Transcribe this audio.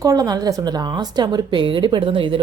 കൊള്ളാം, നല്ല രസമുണ്ട്. ലാസ്റ്റ് ആകുമ്പോൾ ഒരു പേടിപ്പെടുത്തുന്ന രീതിയിൽ.